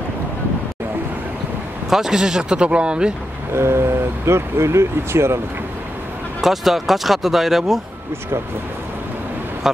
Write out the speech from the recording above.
Kaç kişi çıktı toplam abi? 4 ölü, 2 yaralı. Kaç katlı daire bu? 3 katlı.